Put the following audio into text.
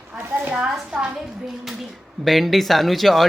आता लास्ट आहे भेंडी. भेंडी सानूची ऑल.